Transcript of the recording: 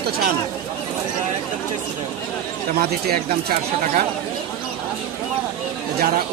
তো চান? মাদিটি একদম 400 টাকা। যারা।